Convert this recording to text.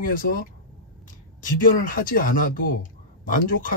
통해서 기변을 하지 않아도 만족할.